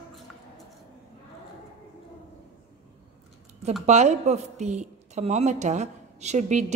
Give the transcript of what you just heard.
The bulb of the thermometer should be